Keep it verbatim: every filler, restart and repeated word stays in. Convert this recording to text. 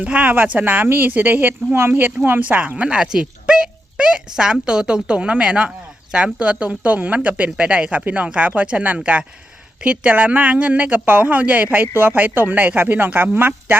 ผ้าวาสนามีสิได้เฮ็ดห่วมเฮ็ดห่วมสร้างมันอาจสิเป๊ะเป๊ะสามตัวตรงๆเนาะแม่เนาะสามตัวตรงๆ มันก็เป็นไปได้ค่ะ พี่น้องคะเพราะฉะนั้นก็ พิจารณาเงินในกระเป๋าเฮาใหญ่ไผตัวไผต้มได้ค่ะ พี่น้องคะมักจัด